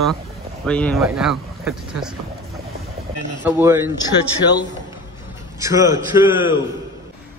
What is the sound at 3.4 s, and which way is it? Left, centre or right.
Speech, centre.